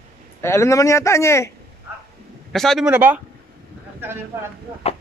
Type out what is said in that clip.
Eh, alam naman yata niya eh. Nasabi mo na ba?